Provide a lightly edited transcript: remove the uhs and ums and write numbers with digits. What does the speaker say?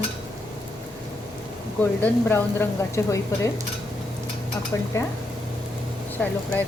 Golden brown रंगाचे होईपर्यंत आपण त्या शॅलो फ्राय.